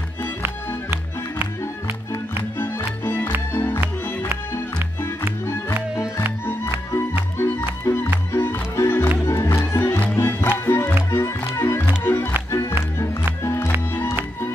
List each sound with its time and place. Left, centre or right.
2.6 s music: left
6.4 s music: left
12.4 s music: left